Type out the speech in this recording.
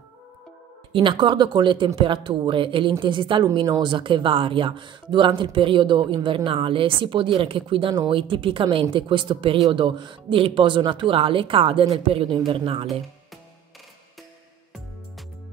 In accordo con le temperature e l'intensità luminosa che varia durante il periodo invernale, si può dire che qui da noi tipicamente questo periodo di riposo naturale cade nel periodo invernale.